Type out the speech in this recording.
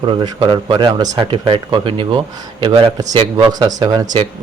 প্রবেশ করার পরে আমরা সার্টিফাইড কপি নিব। এবার একটা চেক বক্স আছে, ওখানে চেক।